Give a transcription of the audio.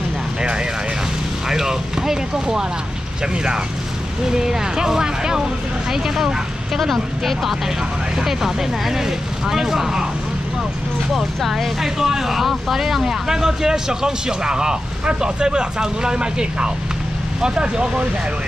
啦。嘿啦嘿啦嘿啦，来咯。彼个阁花啦。啥物啦？彼个啦。这有啊，这有，啊，这个有，这个两这大块，这块大块。按呢。啊，你有。我有知。太大了。哦，大你拢遐。咱讲这个俗讲俗啦吼，啊大细尾六差不多，咱莫计较。我等下我讲你听落。